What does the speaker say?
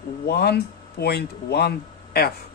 1.1 F.